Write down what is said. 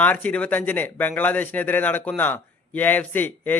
March 25-ന് ബംഗ്ലാദേശിനെതിരെ നടക്കുന്ന AFC.